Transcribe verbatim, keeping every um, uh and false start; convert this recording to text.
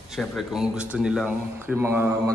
Siyempre kung gusto nilang yung mga